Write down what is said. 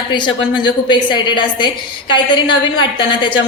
प्रिशा पण म्हणजे खूप एक्सायटेड असते, काहीतरी नवीन वाटतं ना त्याच्या.